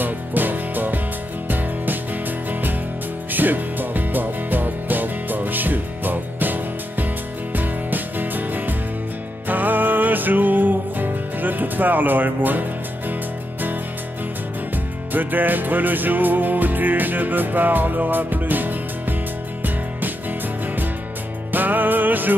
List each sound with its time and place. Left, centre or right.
0.0 s music: right
3.3 s music: right
15.1 s music: right
21.5 s music: right